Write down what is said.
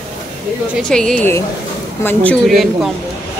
मुझे चाहिए ये मंचूरियन कॉम्बो।